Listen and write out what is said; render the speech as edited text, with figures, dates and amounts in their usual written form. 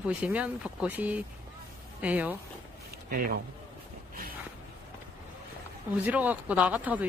보시면 벚꽃이 네요. 에요. 어지러워갖고 나 같아도.